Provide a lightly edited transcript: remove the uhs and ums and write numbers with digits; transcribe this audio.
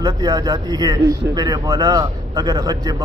आ जाती है। मेरे मौला, अगर हज।